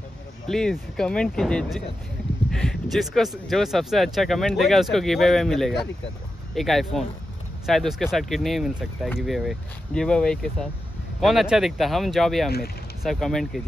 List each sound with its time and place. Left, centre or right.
0.5 s speech: centre
12.4 s speech: left
13.0 s speech: centre